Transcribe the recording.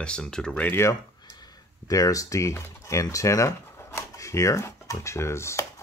Listen to the radio. There's the antenna here, which is